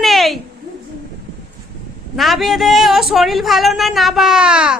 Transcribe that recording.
নেই, নাবিয়ে দে, ও শরীর ভালো না, নাবা।